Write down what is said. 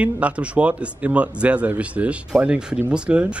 Nach dem Sport ist immer sehr, sehr wichtig. Vor allen Dingen für die Muskeln,